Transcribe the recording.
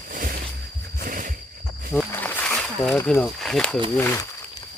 แต่พี่น้องเฮ็ดเผิงยัง